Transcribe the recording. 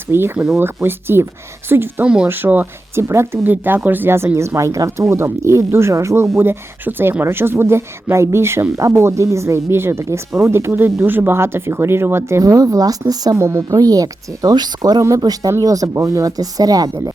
Своїх минулих постів. Суть в тому, що ці проекти будуть також зв'язані з Майнкрафт Вудом, і дуже важливо буде, що цей хмарочос буде найбільшим або один із найбільших таких споруд, які будуть дуже багато фігурувати в власне самому проєкті. Тож скоро ми почнемо його заповнювати зсередини.